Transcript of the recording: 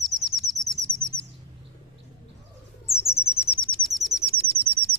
(no speech)